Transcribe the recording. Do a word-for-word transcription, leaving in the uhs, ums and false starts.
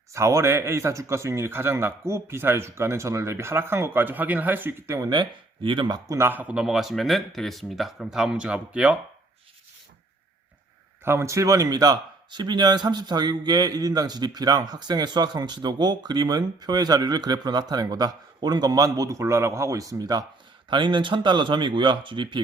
사월에 A사 주가 수익률이 가장 낮고 B사의 주가는 전월 대비 하락한 것까지 확인을 할 수 있기 때문에 리을은 맞구나 하고 넘어가시면 되겠습니다. 그럼 다음 문제 가볼게요. 다음은 칠 번입니다. 십이 년 삼십사 개국의 일 인당 지디피랑 학생의 수학 성취도고 그림은 표의 자료를 그래프로 나타낸 거다. 옳은 것만 모두 골라라고 하고 있습니다. 단위는 천 달러 점이고요. GDP.